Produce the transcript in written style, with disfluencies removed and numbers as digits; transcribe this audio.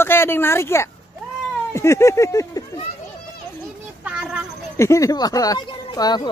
Kayak ada yang narik ya? Ini parah nih. Ini parah. Parah.